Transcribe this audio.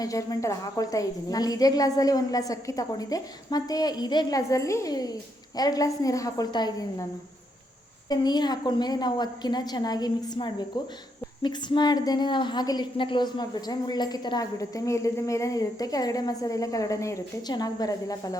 ಮೆಜರ್ಮೆಂಟಲ್ಲಿ ಹಾಕೊಳ್ತಾ ಇದ್ದೀನಿ. ನಾನು ಇದೇ ಗ್ಲಾಸಲ್ಲಿ ಒಂದು ಗ್ಲಾಸ್ ಅಕ್ಕಿ ತಗೊಂಡಿದ್ದೆ, ಮತ್ತು ಇದೇ ಗ್ಲಾಸಲ್ಲಿ 2 ಗ್ಲಾಸ್ ನೀರು ಹಾಕೊಳ್ತಾ ಇದ್ದೀನಿ ನಾನು. ನೀರು ಹಾಕೊಂಡ್ಮೇಲೆ ನಾವು ಅಕ್ಕಿನ ಚೆನ್ನಾಗಿ ಮಿಕ್ಸ್ ಮಾಡಬೇಕು. ಮಿಕ್ಸ್ ಮಾಡ್ದೇ ನಾವು ಹಾಗೆ ಲಿಡ್ನ ಕ್ಲೋಸ್ ಮಾಡಿಬಿಟ್ರೆ ಮುಳ್ಳಕ್ಕಿ ಥರ ಆಗಿಬಿಡುತ್ತೆ. ಮೇಲಿದ್ದು ಮೇಲೆ ಇರುತ್ತೆ, ಕೆಳಗಡೆ ಮಸಾಲೆ ಎಲ್ಲ ಕೆಳಗಡೆನೇ ಇರುತ್ತೆ, ಚೆನ್ನಾಗಿ ಬರೋದಿಲ್ಲ ಪಲಾವ್.